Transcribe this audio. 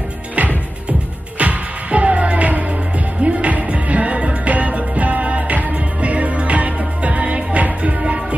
Boy, you make me Up above a pie, feeling like a firecracker.